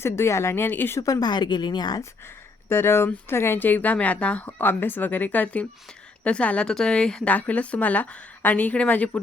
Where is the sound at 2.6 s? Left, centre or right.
Left.